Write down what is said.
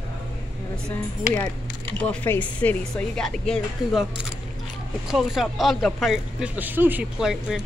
You understand? We at Buffet City, so you got to get it through the close up of the plate. It's the sushi plate.